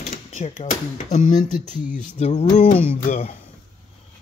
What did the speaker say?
Check out the amenities, the room, the